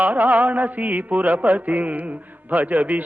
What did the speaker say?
వారాణసీపురపతిం భజ.